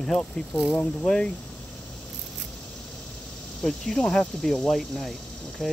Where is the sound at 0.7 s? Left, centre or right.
Left.